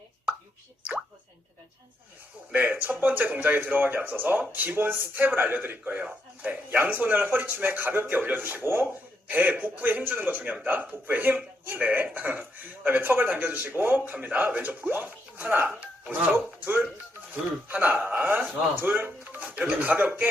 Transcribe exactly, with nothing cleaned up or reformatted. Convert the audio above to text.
네, 첫 번째 동작에 들어가기 앞서서 기본 스텝을 알려드릴 거예요. 네, 양손을 허리춤에 가볍게 올려주시고 배, 복부에 힘주는 거 중요합니다. 복부에 힘. 네. 그다음에 턱을 당겨주시고 갑니다. 왼쪽부터 하나, 오른쪽 둘, 둘, 하나, 하나, 둘. 이렇게 둘. 가볍게.